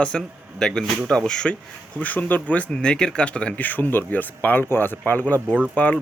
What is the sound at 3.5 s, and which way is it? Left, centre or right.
A man's voice, left.